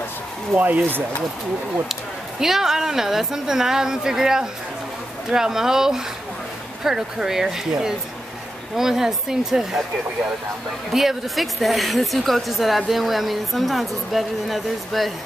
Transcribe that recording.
Why is that? What? You know, I don't know. That's something I haven't figured out throughout my whole hurdle career. Yeah. Is no one has seemed to be able to fix that. The two coaches that I've been with, I mean, sometimes it's better than others, but